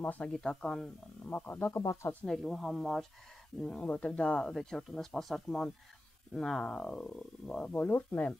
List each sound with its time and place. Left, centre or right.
0.0 s speech: left
0.3 s speech: centre; by 1.8 s left
1.8 s speech: left
2.2 s speech: centre
3.6 s speech: centre
7.7 s speech: left